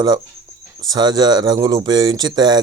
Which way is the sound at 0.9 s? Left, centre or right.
Centre.